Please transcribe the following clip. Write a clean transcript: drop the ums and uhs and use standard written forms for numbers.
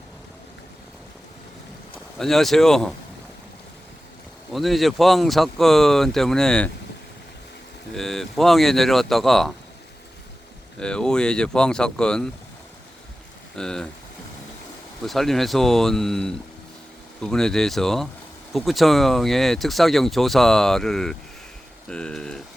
안녕하세요. 오늘 이제 포항 사건 때문에 포항에 내려왔다가 오후에 이제 포항 사건 그 산림훼손 부분에 대해서 북구청의 특사경 조사를